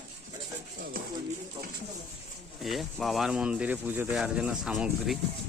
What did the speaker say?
এই বাবার মন্দিরে পুজো দেওয়ার জন্য সামগ্রী।